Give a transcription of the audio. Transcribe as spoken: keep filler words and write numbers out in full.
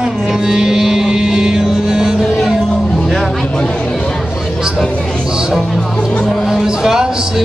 Little young. Yeah.